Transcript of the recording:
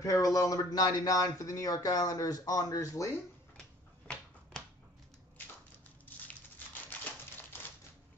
Parallel number 99 for the New York Islanders, Anders Lee.